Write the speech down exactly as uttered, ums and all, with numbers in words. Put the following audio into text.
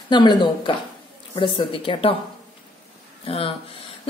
നമ്മൾ നോക്കുക. ഇവിടെ ശ്രദ്ധിക്കുക കേട്ടോ. ആ.